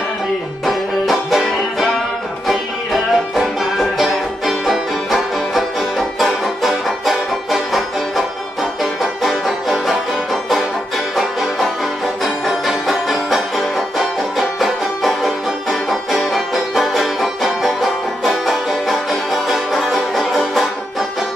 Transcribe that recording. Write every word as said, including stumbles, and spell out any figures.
Englishman from my feet up to my hat.